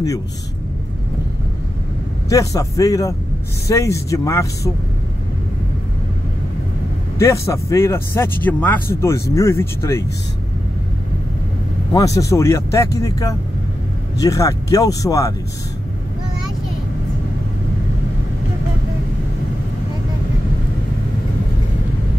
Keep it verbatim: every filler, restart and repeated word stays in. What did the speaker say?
News. Terça-feira, seis de março. Terça-feira, sete de março de dois mil e vinte e três. Com assessoria técnica de Raquel Soares. Olá, gente.